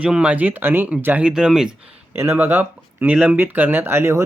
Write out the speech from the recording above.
माजिद आणि जाहिद रमीज यांना बघा निलंबित करण्यात आले होते.